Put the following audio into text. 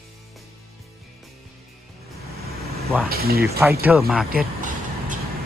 ว่ามี Fighter Market.